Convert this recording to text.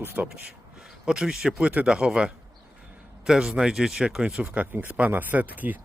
Stopni. Oczywiście płyty dachowe też znajdziecie, końcówka Kingspana setki.